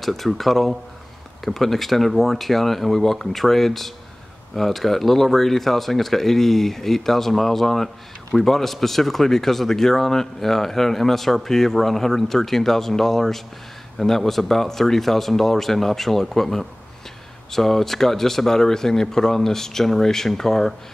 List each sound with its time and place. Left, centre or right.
0.0 s speech: centre